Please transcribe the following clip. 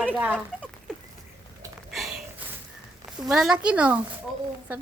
Malalaki, no? Oo.